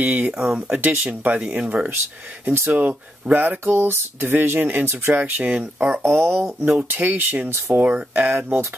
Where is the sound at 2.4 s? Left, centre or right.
Right.